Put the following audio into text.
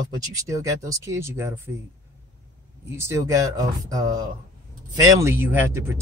But you still got those kids you got to feed. You still got a family you have to protect.